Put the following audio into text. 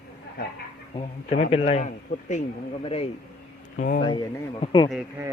ครับ อ๋อแต่ไม่เป็นไร footing ผมก็ไม่ได้ อ๋อ ใส่อันนี้บอกเทแค่